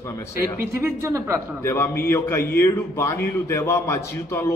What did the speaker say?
এই পৃথিবীর জন্য প্রার্থনা। దేవా, మీ యొక్క ఏడు బాణీలు దేవా మా జీవితంలో.